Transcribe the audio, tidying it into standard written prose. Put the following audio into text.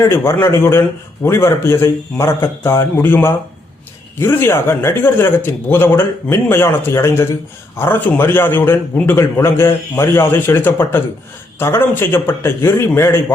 நேரடி வர்ணனையுடன் ஒளிபரப்பியதை மறக்கத்தான் முடியுமா? இறுதியாக நடிகர் திலகத்தின் பூதவுடல் மின்மயானத்தை அடைந்தது. அரசு மரியாதையுடன் குண்டுகள் முழங்க மரியாதை செலுத்தப்பட்டது. தகனம் செய்யப்பட்ட எரி மேடை.